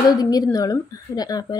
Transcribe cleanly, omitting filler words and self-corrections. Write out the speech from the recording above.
ഒതുങ്ങിയിരുന്നോളും. അപ്പോൾ.